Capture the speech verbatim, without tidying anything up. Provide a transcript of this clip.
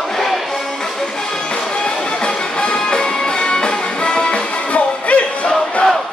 统一。